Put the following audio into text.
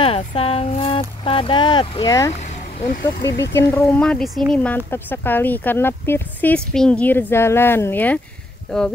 Sangat padat ya. Untuk dibikin rumah di sini mantap sekali karena persis pinggir jalan ya. Tuh.